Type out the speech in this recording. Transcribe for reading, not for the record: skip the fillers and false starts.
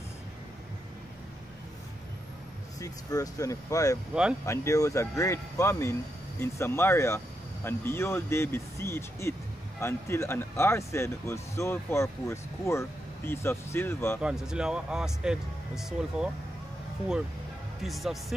6 verse 25. Go on. And there was a great famine in Samaria, and behold, they besieged it until an horse head was sold for fourscore piece of silver. Go on. So till our horse head was sold for 4 pieces of silver.